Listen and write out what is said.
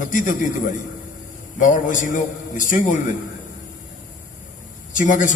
সত্যি তো তুই তো বাড়ি বাবার বয়সী লোক নিশ্চয়ই বলবেন। চিমাকে।